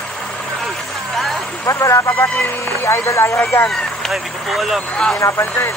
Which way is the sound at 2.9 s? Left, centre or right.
Left.